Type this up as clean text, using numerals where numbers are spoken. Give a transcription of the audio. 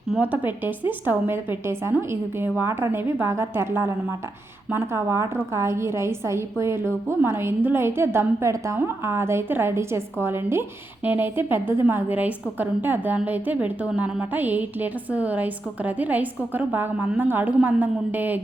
మూత పెట్టేసి స్టవ్ మీద పెట్టేశాను. ఇది వాటర్ అనేవి బాగా తెరలాలన్నమాట. మనకు ఆ వాటర్ కాగి రైస్ అయిపోయేలోపు మనం ఎందులో అయితే దమ్ పెడతామో అదైతే రెడీ చేసుకోవాలండి. నేనైతే పెద్దది మాది రైస్ కుక్కర్ ఉంటే దానిలో అయితే పెడుతూ ఉన్నాను అనమాట. 8 litres rice cooker అది. రైస్ కుక్కర్ బాగా మందంగా అడుగు మందంగా ఉండే.